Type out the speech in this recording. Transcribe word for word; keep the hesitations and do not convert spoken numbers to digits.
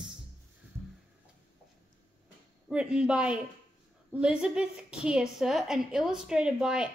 Written by Elizabeth Kaiser and illustrated by